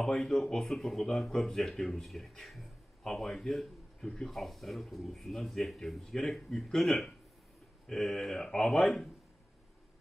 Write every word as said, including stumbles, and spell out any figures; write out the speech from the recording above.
Абайды осы тұрғыдан көп зерттеуіміз керек. Абайды түркі халықтары тұрғысынан зерттеуіміз керек. Өйткені ә, Абай.